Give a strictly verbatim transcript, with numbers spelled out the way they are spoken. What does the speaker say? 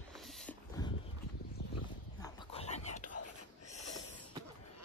Machen wir Colonia drauf.